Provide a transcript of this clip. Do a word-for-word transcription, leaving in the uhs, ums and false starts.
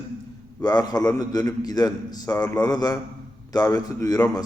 ve arkalarını dönüp giden sağırlara da daveti duyuramazsın.